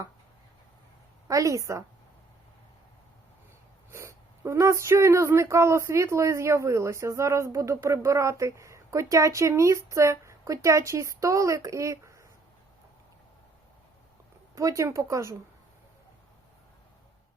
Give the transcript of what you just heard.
Аліса. У нас щойно зникало світло і з'явилося. Зараз буду прибирати котяче місце, котячий столик і потім покажу.